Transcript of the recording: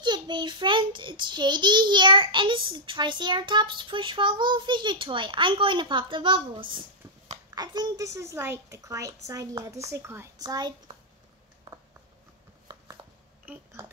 Hey friends, it's JD here, and this is Triceratops Push Bubble Fidget Toy. I'm going to pop the bubbles. I think this is like the quiet side. Yeah, this is the quiet side. Pop.